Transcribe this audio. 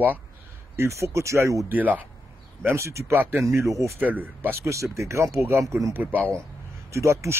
Il faut que tu ailles au-delà. Même si tu peux atteindre 1000 euros, fais-le. Parce que c'est des grands programmes que nous préparons. Tu dois toucher.